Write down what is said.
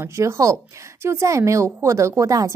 之后，就再也没有获得过大奖。